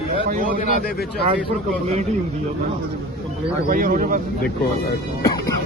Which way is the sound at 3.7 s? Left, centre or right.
Right.